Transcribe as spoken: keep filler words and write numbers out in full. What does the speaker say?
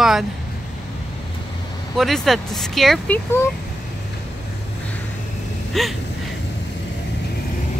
God. What is that, to scare people?